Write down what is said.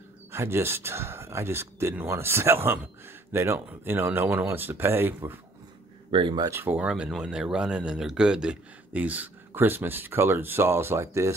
I just didn't want to sell them. They don't, you know, no one wants to pay for very much for them. And when they're running and they're good, these Christmas colored saws like this.